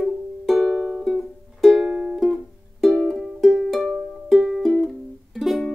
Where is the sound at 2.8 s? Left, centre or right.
Centre.